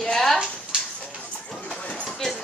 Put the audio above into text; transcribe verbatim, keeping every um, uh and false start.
Yeah? He has.